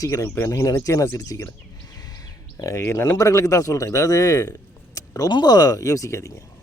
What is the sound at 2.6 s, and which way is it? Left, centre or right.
Speech, left.